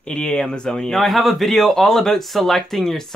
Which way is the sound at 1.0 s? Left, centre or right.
Centre.